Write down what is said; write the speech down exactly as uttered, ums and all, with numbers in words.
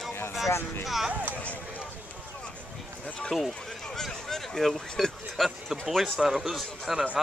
From That's cool. Yeah, we, the boys thought it was kind of.